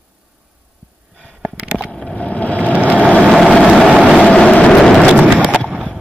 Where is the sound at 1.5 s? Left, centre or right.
Right.